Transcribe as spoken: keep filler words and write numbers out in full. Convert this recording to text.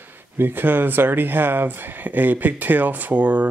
Because I already have a pigtail for